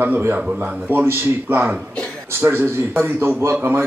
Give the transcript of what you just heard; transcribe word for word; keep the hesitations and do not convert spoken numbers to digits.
ꯂꯥꯞꯅꯕ ꯌꯥꯕ ꯂꯥꯟ policy plan strategy ꯀꯔꯤ ꯇꯧꯕ ꯀꯃꯥꯏ।